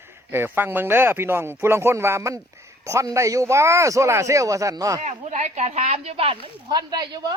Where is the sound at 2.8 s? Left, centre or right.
Right.